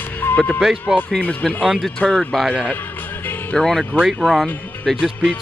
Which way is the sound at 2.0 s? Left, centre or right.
Centre.